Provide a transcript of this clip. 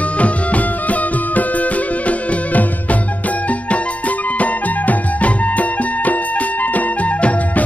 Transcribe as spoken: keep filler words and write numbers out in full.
(no speech)